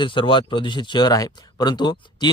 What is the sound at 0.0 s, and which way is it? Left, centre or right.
Speech, centre.